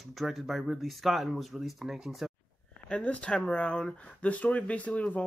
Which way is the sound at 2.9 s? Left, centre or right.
Left.